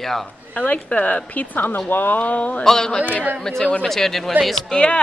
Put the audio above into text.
Yeah. I like the pizza on the wall. Oh, that was my favorite. Mateo, when Mateo did one of these. Yeah.